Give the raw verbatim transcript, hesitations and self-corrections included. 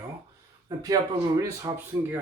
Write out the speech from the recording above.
피합법 법인이 사업 승계가.